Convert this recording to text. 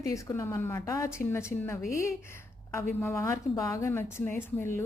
తీసుకున్నాం అనమాట, చిన్న చిన్నవి. అవి మా వారికి బాగా నచ్చినాయి స్మెల్.